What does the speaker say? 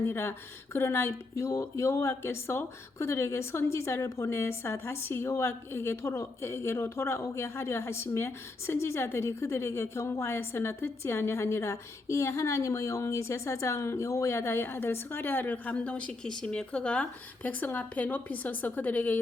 하니라. 그러나 여호와께서 그들에게 선지자를 보내사 다시 여호와에게로 돌아오게 하려 하심에 선지자들이 그들에게 경고하였으나 듣지 아니하니라. 이에 하나님의 영이 제사장 여호야다의 아들 스가랴를 감동시키시며 그가 백성 앞에 높이 서서 그들에게.